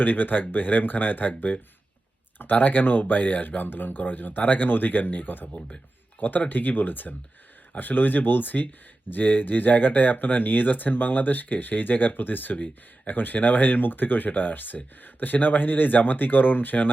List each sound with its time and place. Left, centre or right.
0.0 s speech: left
2.4 s speech: left